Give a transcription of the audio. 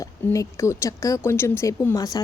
Neck చక్కగా కొంచెం సేపు మసాజ్.